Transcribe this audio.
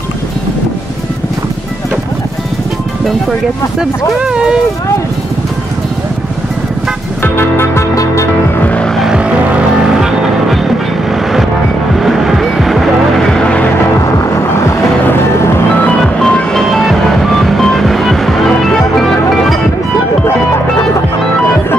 Don't forget to subscribe!